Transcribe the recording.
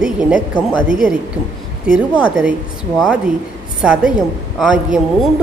இணக்கம் அதிகரிக்கும். திருவாதிரை, சுவாதி, சதயம் ஆகிய 3.